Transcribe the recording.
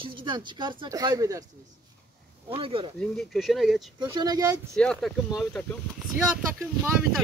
Çizgiden çıkarsa kaybedersiniz. Ona göre. Ringi köşene geç. Köşene geç. Siyah takım, mavi takım. Siyah takım, mavi takım.